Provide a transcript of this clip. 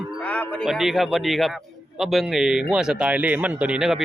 ครับ สวัสดีครับ สวัสดีครับ มาเบิ่งไอ้งัวสไตล์เล่มันตัวนี้นะครับ